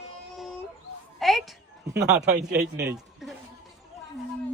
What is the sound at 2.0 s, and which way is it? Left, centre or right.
Speech, right.